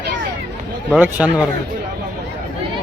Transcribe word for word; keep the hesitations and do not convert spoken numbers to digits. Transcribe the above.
ಬೆಳಕು ಚಂದ ಬರ್ತೈತಿ.